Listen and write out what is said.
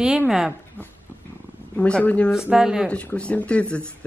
Время. Мы сегодня встали минуточку в 7:30.